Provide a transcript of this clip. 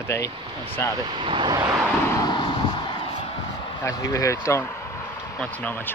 Day on Saturday. That's people who don't want to know my